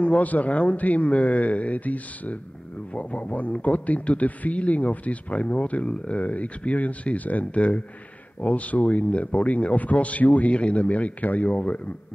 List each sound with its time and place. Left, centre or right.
0.0 s speech: left